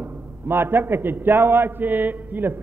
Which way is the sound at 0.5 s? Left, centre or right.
Right.